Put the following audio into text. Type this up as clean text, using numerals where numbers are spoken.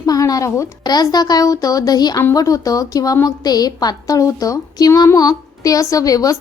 पाहणार आहोत. बऱ्याचदा काय होतं, दही आंबट होतं किंवा मग ते पातळ होतं किंवा मग ते असं व्यवस्थित.